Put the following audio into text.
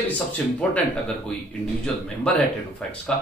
सबसे इंपॉर्टेंट अगर कोई इंडिविजुअल मेंबर है टेरिडोफाइट्स का।